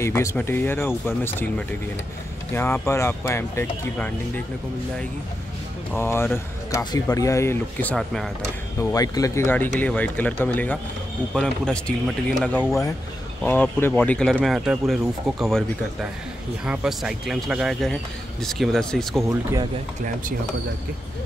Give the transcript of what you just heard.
ABS material है, ऊपर में स्टील मटेरियल है। यहाँ पर आपको एमटेक की ब्रांडिंग देखने को मिल जाएगी और काफ़ी बढ़िया ये लुक के साथ में आता है। तो वाइट कलर की गाड़ी के लिए वाइट कलर का मिलेगा। ऊपर में पूरा स्टील मटेरियल लगा हुआ है और पूरे बॉडी कलर में आता है, पूरे रूफ को कवर भी करता है। यहाँ पर साइड क्लैम्प्स लगाए गए हैं जिसकी मदद से इसको होल्ड किया गया है। क्लैम्प्स यहाँ पर जाके।